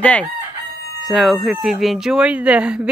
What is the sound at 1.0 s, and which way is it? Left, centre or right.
Speech, centre.